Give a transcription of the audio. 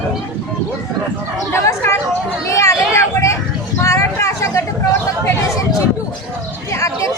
नमस्कार, मी आनंद अवघडे, महाराष्ट्र आशा गटप्रवर्तक फेडरेशन चिटू चे अध्यक्ष.